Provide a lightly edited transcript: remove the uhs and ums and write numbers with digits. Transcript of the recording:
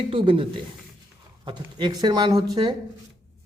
2 বিন্দুতে, অর্থাৎ এক্সের মান হচ্ছে।